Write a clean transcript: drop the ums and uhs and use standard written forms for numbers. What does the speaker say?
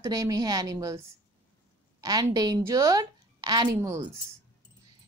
खतरे में है animals, endangered animals.